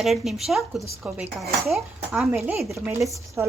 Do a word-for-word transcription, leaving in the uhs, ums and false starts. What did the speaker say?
ಎರಡು ನಿಮಿಷ ಕುದಿಸ್ಕೋಬೇಕಾಗುತ್ತೆ. ಆಮೇಲೆ ಇದ್ರ ಮೇಲೆ ಸ್ವಲ್ಪ.